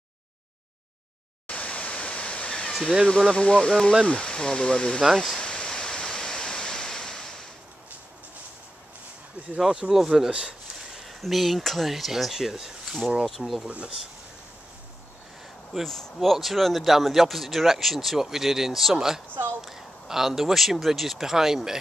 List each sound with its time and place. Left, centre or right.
1.5 s waterfall: left
3.1 s speech: centre
5.1 s a man's voice: centre
5.4 s pink noise: centre
9.8 s speech: centre
13.7 s speech: right
15.8 s a man's voice: centre